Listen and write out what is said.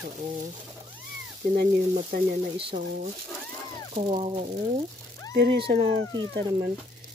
Oo. Tingnan niyo yung mata niya na isa, oh. Kawawa, oh. Pero isa nakakita naman.